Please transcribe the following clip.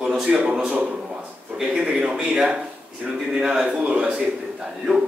Conocida por nosotros nomás. Porque hay gente que nos mira y si no entiende nada de fútbol va a decir, este está loco.